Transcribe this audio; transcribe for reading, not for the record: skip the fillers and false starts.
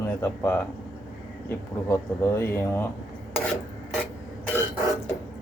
తప్ప ఎప్పుడు వస్తుందో ఏమో.